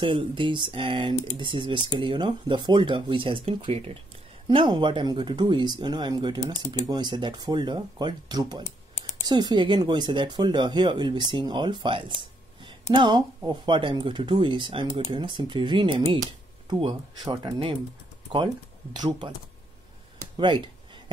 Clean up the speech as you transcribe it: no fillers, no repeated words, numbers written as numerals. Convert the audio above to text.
This, and this is basically, you know, the folder which has been created. Now what I'm going to do is, you know, I'm going to, you know, simply go inside that folder called Drupal. So if we again go inside that folder, here we'll be seeing all files. Now of what I'm going to do is I'm going to, you know, simply rename it to a shorter name called Drupal, right?